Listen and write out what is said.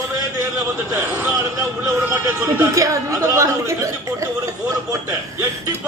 நேர்ல வந்துட்டேன். உங்க ஆளுங்க உள்ள விட மாட்டேன்னு சொல்லிட்டாங்க. उनके आदमी को बांध के கட்டி போட்டு ஒரு போன போட்டேன். எட்டி.